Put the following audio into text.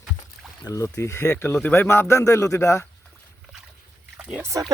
লতি, একটা লতি ভাই মাপ দেন তো এই লতিটা। এর সাথে।